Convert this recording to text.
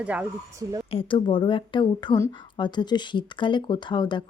জাল দিচ্ছিল। এত বড় একটা উঠোন, অথচ শীতকালে কোথাও দেখো।